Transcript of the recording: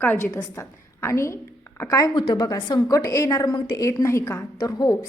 काळजीत असतात. आणि काय होतं बघा, संकट येणार मग ते येत नाही का? तर हो.